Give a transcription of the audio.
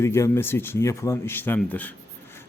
Gelmesi için yapılan işlemdir.